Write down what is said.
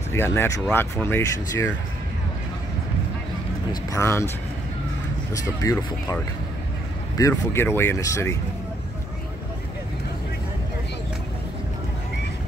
You got natural rock formations here. Nice pond. Just a beautiful park. Beautiful getaway in the city.